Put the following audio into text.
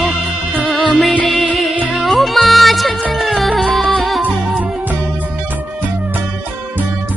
เธอไม่เลี้ยวมาเชิญ